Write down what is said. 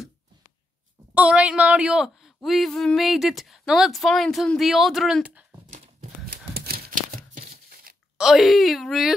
Alright, Mario, we've made it. Now let's find some deodorant. I really.